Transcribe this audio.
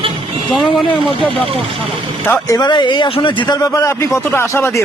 জনগণের মধ্যে ব্যাপক সাড়া। তা এবারে এই আসনে জেতার ব্যাপারে আপনি কতটা আশাবাদী?